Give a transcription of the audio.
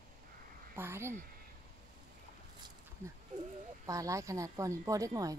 ปลาเด้นี่ นะ ปลาหลายขนาดบ่อนี่ บ่อเด็กน้อย